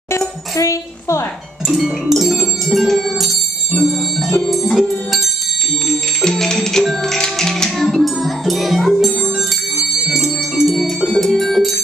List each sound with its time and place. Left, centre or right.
0.6 s a woman's voice: left
1.7 s bell: centre
4.6 s music: centre
5.9 s music: centre